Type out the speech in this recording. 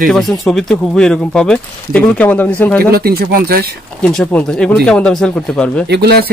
দেখতে পাচ্ছেন ছবিতে হুবহু এরকম পাবে। এগুলো কেমন দাম দিচ্ছেন ভাই? এগুলো 350। 350। এগুলো কেমন দামে সেল করতে পারবে? এগুলো?